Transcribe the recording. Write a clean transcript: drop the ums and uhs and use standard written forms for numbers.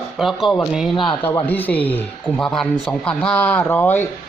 แล้วก็วันนี้น่าจะวันที่ 4 กุมภาพันธ์ 2500